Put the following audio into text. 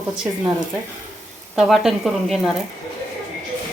शिजणारच आहे. तर वाटण करून घेणार आहे.